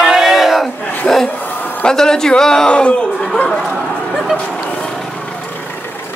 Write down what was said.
Van todos los chicos, vamos.